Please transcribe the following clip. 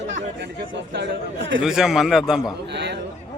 చూసాం, మంది వద్దాం బా.